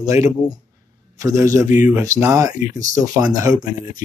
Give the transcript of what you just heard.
Relatable. For those of you who have not, you can still find the hope in it if you.